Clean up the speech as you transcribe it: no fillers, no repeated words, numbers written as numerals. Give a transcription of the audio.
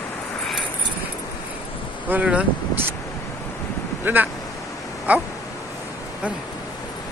Kom Luna. Luna. Au. Her.